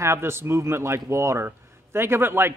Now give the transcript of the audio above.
Have this movement like water. Think of it like